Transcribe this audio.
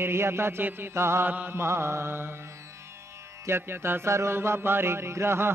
निर्यतचित्तात्मा त्यक्तसर्वपरिग्रहः।